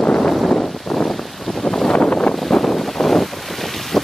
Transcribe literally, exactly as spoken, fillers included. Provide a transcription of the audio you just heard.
(no speech)